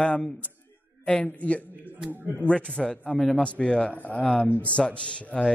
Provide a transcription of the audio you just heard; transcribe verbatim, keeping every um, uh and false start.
Um, and you, retrofit, I mean, it must be a, um, such a